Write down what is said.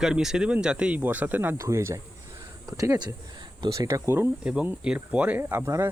মিশিয়ে দেবেন যাতে এই বর্ষাতে না ধুয়ে যায়। তো ঠিক আছে, তো সেটা করুন এবং এরপরে আপনারা।